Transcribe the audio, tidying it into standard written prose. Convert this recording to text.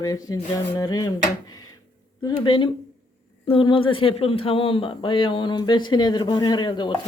Versin canlarım. Bu da benim normalde seplum tamam, bayağı 10-15 senedir var herhalde o.